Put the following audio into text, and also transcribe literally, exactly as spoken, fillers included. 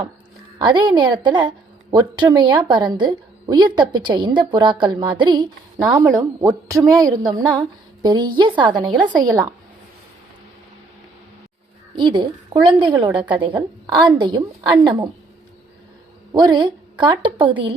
அதே நேரத்தில் ஒற்றுமையா பறந்து உயிர் தப்பிச்ச இந்த புறாக்கள் மாதிரி நாமளும் ஒற்றுமையா இருந்தோம்னா பெரிய சாதனைகளை செய்யலாம். இது குழந்தைகளோட கதைகள், ஆந்தையும் அன்னமும். ஒரு காட்டுப்பகுதியில்.